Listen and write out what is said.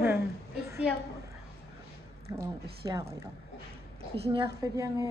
Issiarujoq. Uagut issiarujoq. Pisiniarfiliangajatta.